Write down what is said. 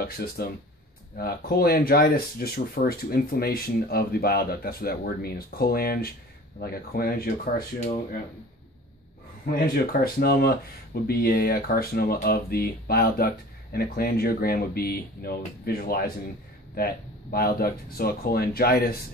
System. Cholangitis just refers to inflammation of the bile duct. That's what that word means. Cholange, like a cholangiocarcinoma would be a carcinoma of the bile duct, and a cholangiogram would be, you know, visualizing that bile duct. So a cholangitis